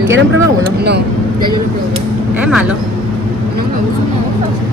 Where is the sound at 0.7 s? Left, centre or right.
Right.